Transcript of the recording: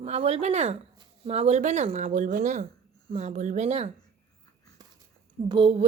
মা বলবে না, মা বলবে না, মা বলবে না, মা বলবে না, বউ।